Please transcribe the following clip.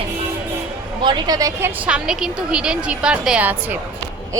বডিটা দেখেন, সামনে কিন্তু হিডেন জিপার দেয়া আছে।